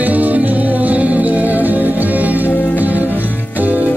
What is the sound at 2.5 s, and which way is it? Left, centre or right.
Music, left.